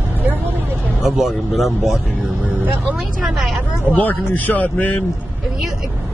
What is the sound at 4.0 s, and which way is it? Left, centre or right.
Speech, left.